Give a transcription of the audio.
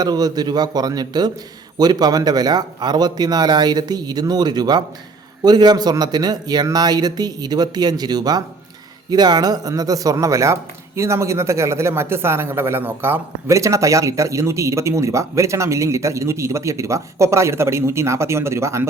60 രൂപ കുറഞ്ഞിട്ട് ഒരു പവന്റെ വില 64,200 രൂപ. ഒരു ഗ്രാം സ്വർണത്തിന് 8,025 രൂപ. ഇതാണ് ഇന്നത്തെ സ്വർണ്ണവില. ഇനി നമുക്ക് ഇന്നത്തെ കേരളത്തിലെ മറ്റ് സാധനങ്ങളുടെ വില നോക്കാം. വെളിച്ചെണ്ണ തയ്യാർ ലിറ്റർ 223 രൂപ. വെളിച്ചെണ്ണ മില്ലിംഗ് ലിറ്റർ 228 രൂപ. കൊപ്ര എടുത്തപടി 149 രൂപ.